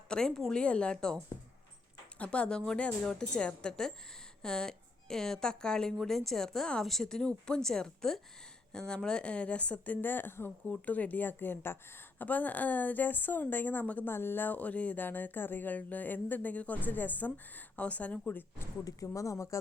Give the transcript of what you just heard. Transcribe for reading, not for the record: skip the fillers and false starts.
അത്രയും പുളിയല്ല കേട്ടോ. അപ്പോൾ അതും കൂടി അതിലോട്ട് ചേർത്തിട്ട് തക്കാളിയും കൂടിയും ചേർത്ത് ആവശ്യത്തിന് ഉപ്പും ചേർത്ത് നമ്മൾ രസത്തിന്റെ കൂട്ട് റെഡിയാക്കുക കേട്ടോ. അപ്പോൾ രസം ഉണ്ടെങ്കിൽ നമുക്ക് നല്ല ഒരു ഇതാണ്. കറികളുടെ എന്തുണ്ടെങ്കിലും കുറച്ച് രസം അവസാനം കുടിക്കുമ്പോൾ നമുക്ക്.